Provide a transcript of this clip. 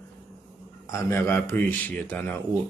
And mi a go appreciate and I hope.